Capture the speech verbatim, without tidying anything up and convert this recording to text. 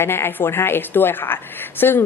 ใน iPhone ห้า เอส ด้วยค่ะ ซึ่ง